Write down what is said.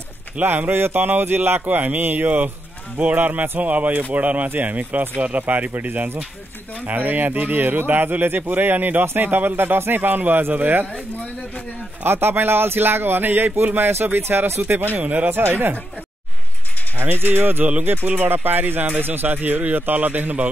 ल हाम्रो यो तनहुँ जिल्लाको हामी यो बोर्डरमा छौँ। अब यो बोर्डरमा चाहिँ हामी क्रस गरेर पारिपट्टि जान्छौँ। हाम्रो यहाँ दिदीहरू दाजुले चाहिँ पुरै अनि डस्नै, तपाईँले त डस्नै पाउनु भएछ त यार। तपाईँलाई अल्छी लाग्यो भने यही पुलमा यसो बिछ्याएर सुते पनि हुने रहेछ होइन। हामी चाहिँ यो झोलुङ्गे पुलबाट पारी जाँदैछौँ साथीहरू। यो तल देख्नुभएको।